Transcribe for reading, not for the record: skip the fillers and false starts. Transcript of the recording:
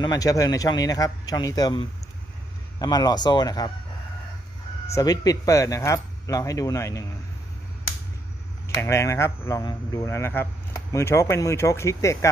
น้ำมันเชื้อเพลิงในช่องนี้นะครับ ช่องนี้เติม น้ำมันหล่อโซ่นะครับ สวิตช์ปิดเปิดนะครับลองให้ดูหน่อยหนึ่ง แข็งแรงนะครับ ลองดูแล้วนะครับ มือโช้คเป็นมือโช้คคลิกเตะกลับ